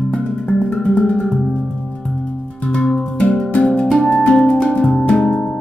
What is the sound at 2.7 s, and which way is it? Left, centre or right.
Music, centre.